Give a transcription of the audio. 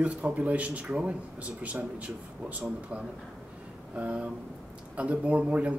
Youth population's growing as a percentage of what's on the planet. And the more and more young